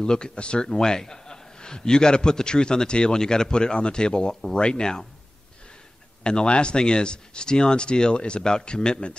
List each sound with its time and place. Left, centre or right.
0.0 s a man's voice: left
6.2 s a man's voice: left